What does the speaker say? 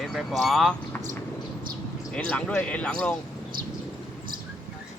เอ็นไปขวา เอ็นหลังด้วย เอ็นหลังลง